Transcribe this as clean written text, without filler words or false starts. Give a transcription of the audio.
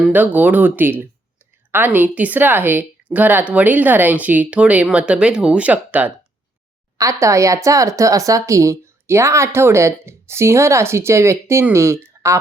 गोड होतील. आणि तिसरं आहे, घरात वडीलधाऱ्यांशी थोडे मतभेद होऊ शकतात. आता याचा अर्थ असा की या आठवड्यात सिंह राशीच्या व्यक्तींनी.